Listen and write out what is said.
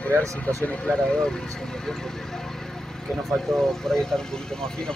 Crear situaciones claras de gol en el segundo tiempo, que nos faltó por ahí estar un poquito más fino.